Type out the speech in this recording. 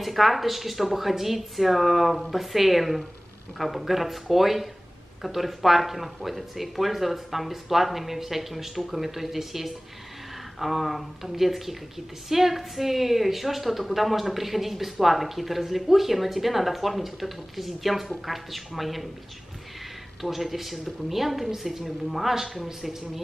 Эти карточки, чтобы ходить в бассейн, как бы городской, который в парке находится, и пользоваться там бесплатными всякими штуками. То есть здесь есть там детские какие-то секции, еще что-то, куда можно приходить бесплатно, какие-то развлекухи, но тебе надо оформить вот эту вот резидентскую карточку Майами-Бич. Тоже эти все с документами, с этими бумажками, с этими.